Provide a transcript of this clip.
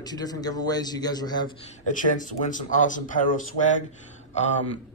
Two different giveaways. You guys will have a chance to win some awesome Pyro swag.